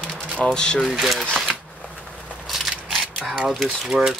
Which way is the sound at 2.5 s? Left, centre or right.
Centre.